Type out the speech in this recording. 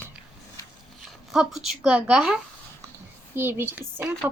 Papuç Gaga diye bir isim.